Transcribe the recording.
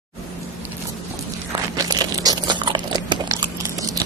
(no speech)